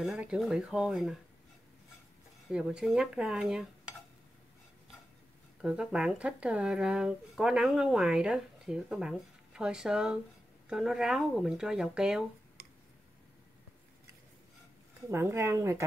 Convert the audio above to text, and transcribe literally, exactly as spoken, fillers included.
Nó đã chuẩn bị khô rồi nè. Bây giờ mình sẽ nhắc ra nha. Còn các bạn thích có nắng ở ngoài đó thì các bạn phơi sơ cho nó ráo rồi mình cho vào keo. Các bạn rang ngoài.